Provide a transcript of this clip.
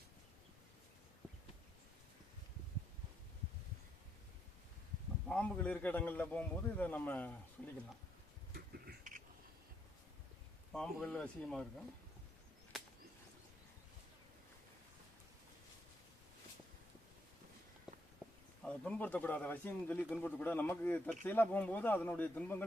பாம்புகள் இருக்க இடங்களில் போகும்போது இதை நம்ம சொல்லிக்கலாம். பாம்புகள் வசியமாக இருக்கும். அதை துன்புறுத்தக்கூடாது, வசியம்னு சொல்லி துன்புறுத்தக்கூடாது. நமக்கு தற்செயலாக போகும்போது அதனுடைய துன்பங்கள்.